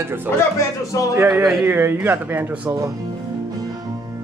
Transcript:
I got banjo solo. Yeah, you got the banjo solo.